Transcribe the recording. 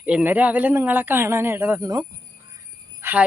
ഇന്ന് രാവിലെ നിങ്ങളെ കാണാൻ ഇട വന്നു. ഹായ്.